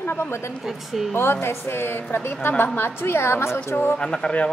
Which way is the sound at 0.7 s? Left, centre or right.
Centre.